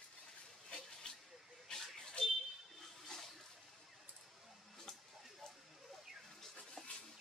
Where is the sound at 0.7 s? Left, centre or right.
Left.